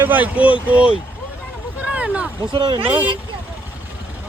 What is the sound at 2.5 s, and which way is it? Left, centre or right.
Speech, right.